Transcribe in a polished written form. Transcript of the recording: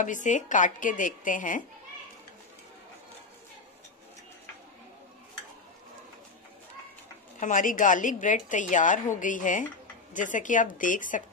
अब इसे काट के देखते हैं। हमारी गार्लिक ब्रेड तैयार हो गई है, जैसा कि आप देख सकते।